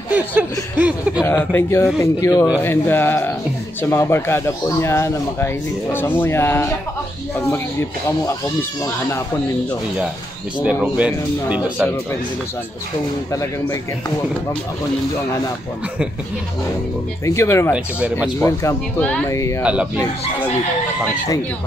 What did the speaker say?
Thank you, thank you. And sa mga barkada po niya na makahilig po samuya, pag magigdi po kamo, ako mismo ang hanapon nindo. Yeah, Mister Ruben de los Santos. Ruben de los Santos. Kung talagang may kaipuhan po kamo, ako nindo ang hanapon. Thank you very much. Thank you very much po. And welcome to my Alamid. Place, Alamid. Function. Thank you.